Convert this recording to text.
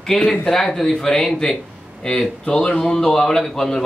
¿Qué le traes de diferente? Todo el mundo habla que cuando el